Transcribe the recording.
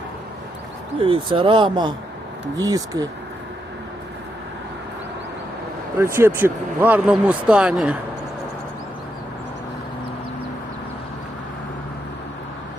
Дивіться, рама, диски. Причепчик в гарному стані.